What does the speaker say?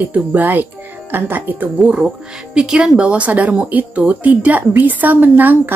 Itu baik, entah itu buruk, pikiran bawah sadarmu itu tidak bisa menangkap.